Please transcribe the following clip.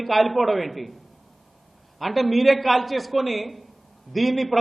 కాలిపోవడం ఏంటి అంటే మీరే కాల్చేసుకొని దీన్ని.